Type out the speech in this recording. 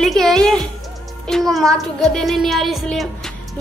के है ये, इनको माँ चुग्गा देने नहीं आ रही, इसलिए।